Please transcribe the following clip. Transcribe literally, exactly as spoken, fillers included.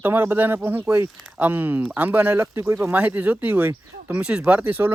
તમારા બધાને પણ હું કોઈ આમ આંબાને લગતી કોઈ પણ માહિતી જોતી હોય તો મિસિસ ભારતી સોલંકી.